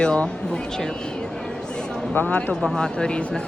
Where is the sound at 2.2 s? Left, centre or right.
Left.